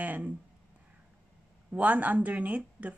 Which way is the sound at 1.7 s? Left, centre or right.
Right.